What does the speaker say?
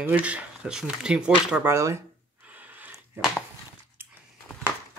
Language. That's from Team 4 Star, by the way. Yep.